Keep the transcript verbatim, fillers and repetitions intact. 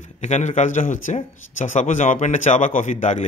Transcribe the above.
এখানের কাজটা হচ্ছে, সাপোজ জামা প্যান্টে চা বা কফির দাগ।